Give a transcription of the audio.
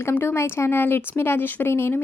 Welcome to my channel. It's me Rajeshwari. నేను.